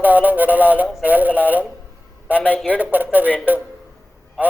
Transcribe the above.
மனதாலும் உடலாலும் செயல்களாலும் தன்னை ஈடுபடுத்த வேண்டும்.